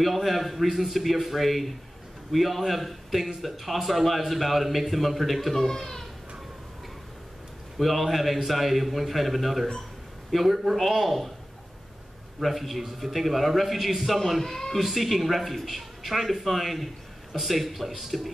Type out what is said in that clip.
We all have reasons to be afraid. We all have things that toss our lives about and make them unpredictable. We all have anxiety of one kind or another. You know, we're all refugees, if you think about it. A refugee is someone who's seeking refuge, trying to find a safe place to be.